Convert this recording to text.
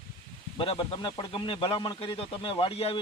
બરાબર. તમને પડગમની ભલામણ કરી તો તમે વાડી આવી.